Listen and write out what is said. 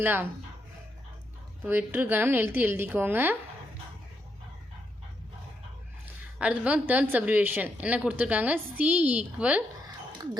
இப்போ வெற்று கணம்னு எழுதிக்கோங்க. அடுத்து பாருங்க, தேர்ட் சப்டிவிஷன் என்ன கொடுத்துருக்காங்க? C equal.